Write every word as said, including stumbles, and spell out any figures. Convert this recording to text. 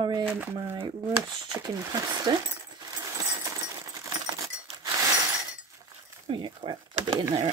In my roast chicken pasta. Oh yeah, quite a bit in there.